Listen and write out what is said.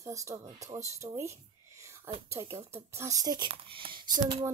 First of a Toy Story. I take out the plastic. So one.